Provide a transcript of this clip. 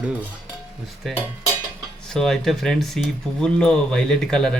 వస్తే. సో అయితే ఫ్రెండ్స్, ఈ పువ్వుల్లో వైలెట్ కలర్.